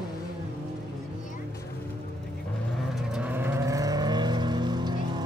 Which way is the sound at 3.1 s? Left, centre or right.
Centre.